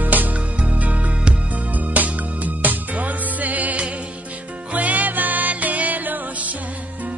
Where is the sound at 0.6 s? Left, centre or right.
Right.